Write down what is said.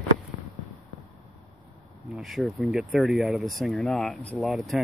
I'm not sure if we can get 30 out of this thing or not. There's a lot of tension.